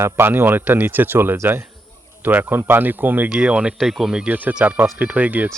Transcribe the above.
পানি অনেকটা নিচে চলে যায়। তো এখন পানি কমে গিয়ে অনেকটাই কমে গিয়েছে, 4-5 ফিট হয়ে গিয়েছে।